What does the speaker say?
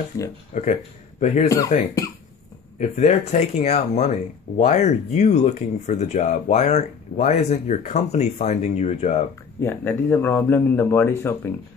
Yeah. Okay, but here's the thing. If they're taking out money, why are you looking for the job? Why isn't your company finding you a job? Yeah, that is a problem in the body shopping.